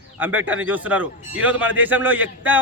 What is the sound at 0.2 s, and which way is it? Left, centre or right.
Speech, centre.